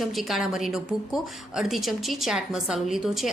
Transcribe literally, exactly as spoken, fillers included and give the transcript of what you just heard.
ચમચી કાળા મરીનો ભૂક્કો, અડધી ચમચી ચાટ મસાલો લીધો છે.